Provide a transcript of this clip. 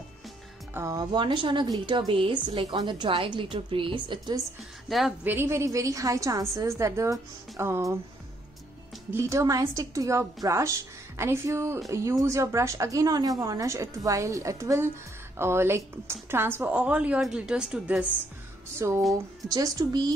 varnish on a glitter base, like on the dry glitter base, there are very, very, very high chances that the glitter might stick to your brush, and if you use your brush again on your varnish, it will like transfer all your glitters to this. So just to be